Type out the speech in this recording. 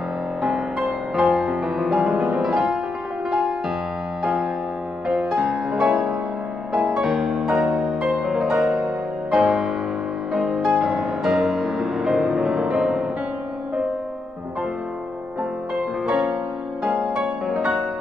(no speech)